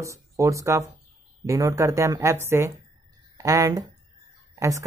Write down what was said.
force का denote करते हैं हम F से, एंड